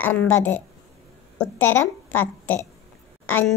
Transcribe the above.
50. ഉത്തരം 10.